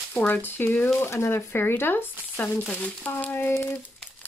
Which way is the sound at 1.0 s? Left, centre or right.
Left.